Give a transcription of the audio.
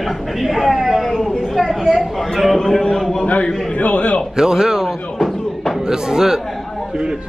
Hill, hill. Hill, hill. This is it.